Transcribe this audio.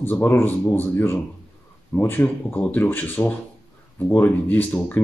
Запорожец был задержан ночью, около 3 часов. В городе действовал